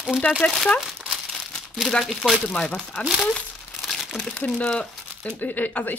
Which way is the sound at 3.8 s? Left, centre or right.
Centre.